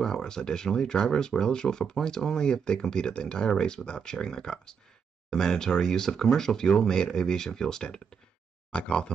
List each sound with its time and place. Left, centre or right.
0.0 s speech: centre